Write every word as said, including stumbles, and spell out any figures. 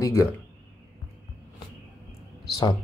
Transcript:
tiga. satu.